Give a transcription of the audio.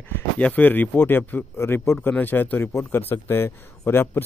या फिर रिपोर्ट करना चाहे तो रिपोर्ट कर सकते हैं। और यहाँ पर।